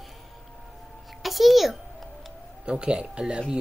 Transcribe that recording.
I see you. Okay, I love you.